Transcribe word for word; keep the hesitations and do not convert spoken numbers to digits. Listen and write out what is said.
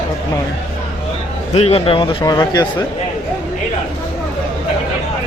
আট, নয়, দুই ঘন্টার মতো সময় বাকি আছে।